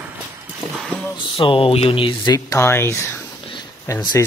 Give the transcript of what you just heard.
So you need zip ties and